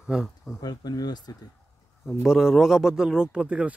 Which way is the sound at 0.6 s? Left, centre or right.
Left.